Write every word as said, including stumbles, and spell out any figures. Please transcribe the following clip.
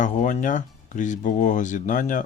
Витягування різьбового з'єднання.